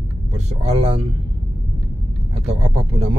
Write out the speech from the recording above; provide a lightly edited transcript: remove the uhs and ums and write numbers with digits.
Persoalan atau apa pun nama.